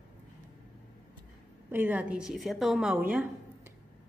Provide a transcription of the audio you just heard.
Bây giờ thì chị sẽ tô màu nhé.